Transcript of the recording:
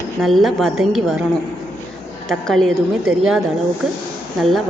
நல்லா வதங்கி வரணும். தக்காளி எதுவுமே தெரியாத அளவுக்கு நல்லா.